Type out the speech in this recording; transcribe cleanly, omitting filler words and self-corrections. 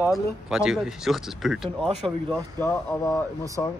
Warte, ich suche das Bild. Für den Arsch habe ich gedacht, ja, aber ich muss sagen,